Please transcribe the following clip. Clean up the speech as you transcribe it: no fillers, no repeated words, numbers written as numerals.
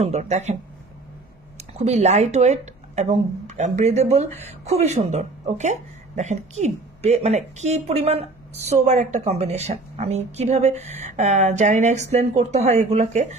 সুন্দর, দেখেন খুবই লাইট ওয়েট এবং ব্রিদেবল, খুবই সুন্দর। ওকে, দেখেন কি মানে কি পরিমাণ সোবার একটা কম্বিনেশন। আমি কিভাবে জানি না এক্সপ্লেন করতে হয় এগুলোকে।